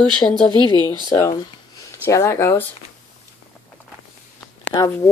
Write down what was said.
Evolutions of Eevee, so see how that goes. I have